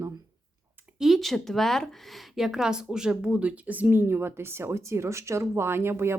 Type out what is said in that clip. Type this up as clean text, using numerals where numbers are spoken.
І четвер якраз уже будуть змінюватися оці розчарування, бо я